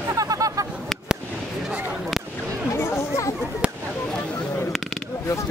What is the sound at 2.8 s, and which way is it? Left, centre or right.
Chatter, left.